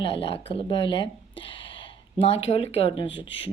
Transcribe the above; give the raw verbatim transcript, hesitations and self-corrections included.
Alakalı böyle nankörlük gördüğünüzü düşünün.